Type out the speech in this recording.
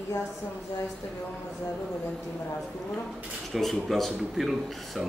Ja sam zaista veoma zadovoljan tim razgovorom. Що се отнася до Пирот, само